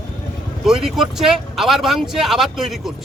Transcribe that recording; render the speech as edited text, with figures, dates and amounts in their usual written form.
তৈরি করছে, আবার ভাঙছে, আবার তৈরি করছে।